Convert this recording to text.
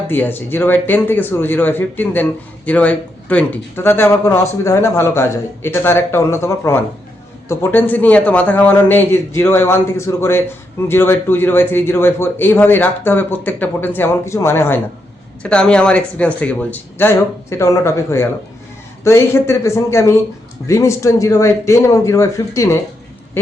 দিয়ে আছে 0/10 থেকে শুরু, 0/15, দেন 0/20। তো তাতে আমার কোনো অসুবিধা হয় না, ভালো কাজ হয়। এটা তার একটা অন্যতম প্রমাণ। তো পোটেন্সি নিয়ে এত মাথা ঘামানো নেই যে 0/1 থেকে শুরু করে 0/2, 0/3, 0/4 এইভাবেই রাখতে হবে প্রত্যেকটা পোটেন্সি, এমন কিছু মানে হয় না। সেটা আমি আমার এক্সপিরিয়েন্স থেকে বলছি। যাই হোক, সেটা অন্য টপিক হয়ে গেল। তো এই ক্ষেত্রে পেশেন্টকে আমি ব্রিমস্টোন 0/10 এবং 0/15-এ।